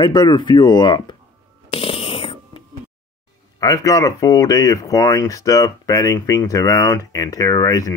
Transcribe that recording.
I'd better fuel up. I've got a full day of clawing stuff, batting things around, and terrorizing